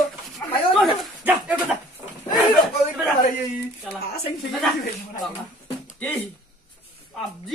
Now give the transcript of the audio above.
आयो। जा, एउटा जा।